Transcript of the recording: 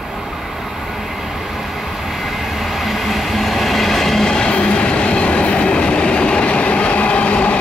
(no speech)